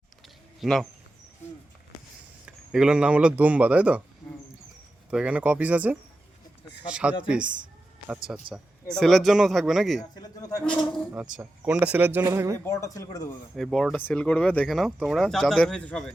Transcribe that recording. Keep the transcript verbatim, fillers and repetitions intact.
নাও, এগুলোর নাম হলো দুম্বা, তাই তো? তো এখানে ক পিস আছে? সাত পিস। আচ্ছা আচ্ছা, সেলের জন্য থাকবে নাকি? সেলের জন্য থাকবে। আচ্ছা, কোনটা সেলের জন্য থাকবে? বড়টা সেল করে দেবো। এই বড়টা সেল করবে, দেখে নাও তোমরা যাদের। সবে।